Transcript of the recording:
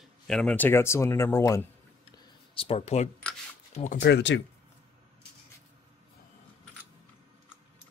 And I'm going to take out cylinder number 1 spark plug. And we'll compare the two.